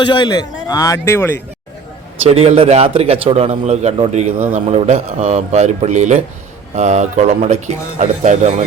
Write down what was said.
സന്തോഷമായില്ലേ? അടിപൊളി. ചെടികളുടെ രാത്രി കച്ചവടമാണ് നമ്മൾ കണ്ടുകൊണ്ടിരിക്കുന്നത്. നമ്മളിവിടെ പാരിപ്പള്ളിയിൽ കുളമടയ്ക്ക് അടുത്തായിട്ട് നമ്മൾ